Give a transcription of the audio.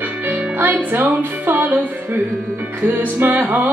I don't follow through, 'cause my heart.